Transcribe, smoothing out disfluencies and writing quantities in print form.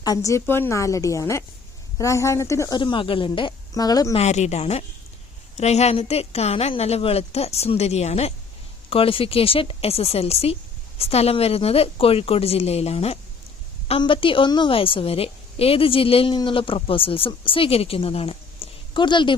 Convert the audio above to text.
5.4 അടിയാണ്. റൈഹാനത്തിന് ഒരു മകളുണ്ട്. മകള് മാരീഡാണ്. റൈഹാനത്ത് കാണാൻ നല്ല വെളുത്ത സുന്ദരിയാണ്. Qualification SSLC. സ്ഥലം വരുന്നത് കോഴിക്കോട് ജില്ലയിലാണ്. 51 വയസ്സ് വരെ ഏത് ജില്ലയിൽ നിന്നുള്ള പ്രപ്പോസൽസും സ്വീകരിക്കുന്നതാണ്. കൂടുതൽ.